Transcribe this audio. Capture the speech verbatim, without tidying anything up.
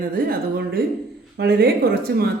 അതുകൊണ്ട് വളരെ കുറച്ച് മാത്രം.